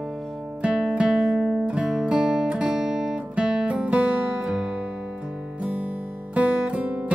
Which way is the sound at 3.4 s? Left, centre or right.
Right.